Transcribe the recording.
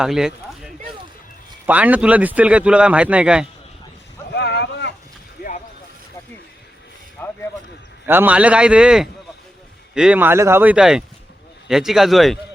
लागले आहेत. पाण ना तुला दिसतील काय? तुला काय माहित नाही काय? हा, मालक आहे ते. हे मालक हा इथं आहे, याची काजू आहे.